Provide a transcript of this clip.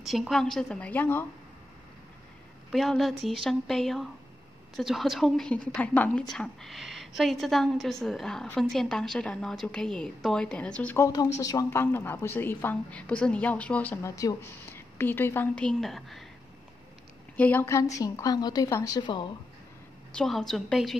情况是怎么样哦。不要乐极生悲哦，自作聪明白忙一场。所以这张就是奉劝当事人哦，就可以多一点的，就是沟通是双方的嘛，不是一方，不是你要说什么就逼对方听的，也要看情况哦，对方是否做好准备去。